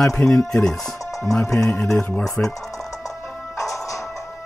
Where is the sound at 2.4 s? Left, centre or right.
Left.